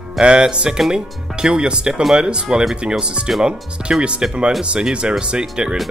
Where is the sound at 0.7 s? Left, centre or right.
Centre.